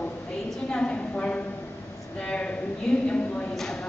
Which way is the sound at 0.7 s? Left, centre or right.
Centre.